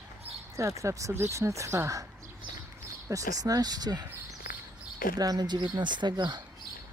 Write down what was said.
Teatr Rapsodyczny trwa. B16, wybrany 19.